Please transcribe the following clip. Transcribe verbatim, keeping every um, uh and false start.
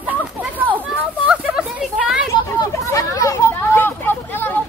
Não, moça, eu vou explicar. Ela roubou, ela roubou.